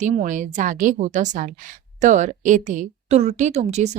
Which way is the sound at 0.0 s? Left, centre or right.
Right.